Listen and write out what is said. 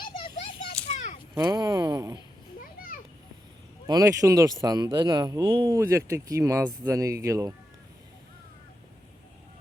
হ্যাঁ, অনেক সুন্দর স্থান, তাই না? ও যে একটা কি মাছ জানি গেল।